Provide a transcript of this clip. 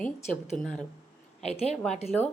చెబుతున్నారు. అయితే వాటిలో.